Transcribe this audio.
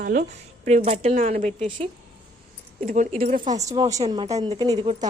ఇప్పుడు బట్టలు నానబెట్టేసి ఇది కూడా ఫస్ట్ వాష్ అనమాట, అందుకని ఇది కూడా.